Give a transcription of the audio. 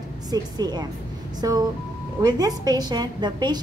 6 cm. So with this patient, the patient